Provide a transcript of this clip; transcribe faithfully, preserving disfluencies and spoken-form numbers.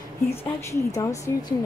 He's actually downstairs.